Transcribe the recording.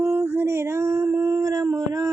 Hare Ram Ram Ram.